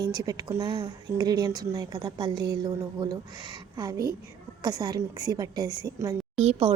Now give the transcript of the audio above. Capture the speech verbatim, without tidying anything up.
వేయించి పెట్టుకున్న ఇంగ్రీడియంట్స్ ఉన్నాయి కదా, పల్లీలు, నువ్వులు, అవి ఒక్కసారి మిక్సీ పట్టేసి ఈ పౌడర్.